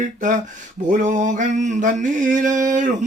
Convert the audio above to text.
ഭൂലോകം തന്നീലെഴും.